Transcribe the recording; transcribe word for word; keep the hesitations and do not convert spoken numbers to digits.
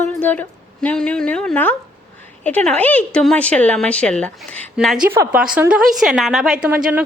ধরো, নাও নাও নাও নাও, এটা নাও। এই তো মাশাল্লাহ মাশাল্লাহ। নাজিফা, পছন্দ হয়েছে? নানা ভাই তোমার জন্য।